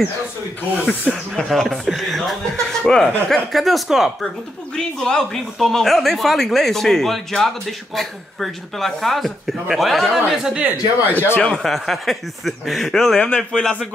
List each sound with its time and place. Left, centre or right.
1.1 s speech: centre
4.7 s speech: centre
10.5 s speech: centre
11.1 s speech: left
11.5 s speech: centre